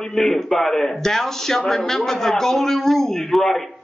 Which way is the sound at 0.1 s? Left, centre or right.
Centre.